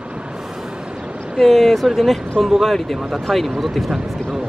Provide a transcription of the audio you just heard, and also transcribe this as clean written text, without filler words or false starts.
それでね、トンボ帰りでまたタイに戻ってきたんですけど、